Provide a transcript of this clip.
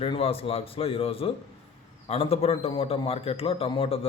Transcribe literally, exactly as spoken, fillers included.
శ్రీనివాస్ వ్లాగ్స్లో ఈరోజు అనంతపురం టమోటా మార్కెట్లో టమోటా.